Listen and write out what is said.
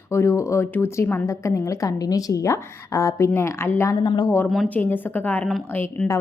ഒരു 2-3 മന്തൊക്കെ നിങ്ങൾ കണ്ടിന്യൂ ചെയ്യുക. പിന്നെ അല്ലാതെ നമ്മൾ ഹോർമോൺ ചേഞ്ചസ് ഒക്കെ കാരണം ഉണ്ടാവുന്ന.